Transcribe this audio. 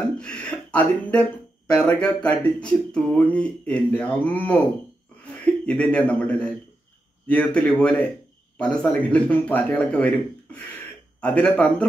അതിന്റെ പിറകെ കടിച്ച് തൂങ്ങി. എന്റെ അമ്മോ, ഇതന്നെയാണ് നമ്മുടെ ലൈഫ്. ജീവിതത്തിൽ ഇതുപോലെ പല സ്ഥലങ്ങളിലും പാറ്റകളൊക്കെ വരും. അതിനെ തന്ത്രം.